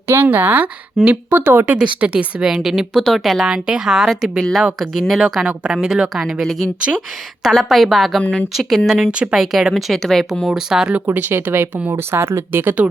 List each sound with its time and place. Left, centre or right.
0.1 s speech: right
1.0 s speech: centre
1.3 s speech: right; by 6.6 s centre
6.9 s speech: centre
8.9 s speech: centre
10.5 s speech: centre
10.9 s speech: right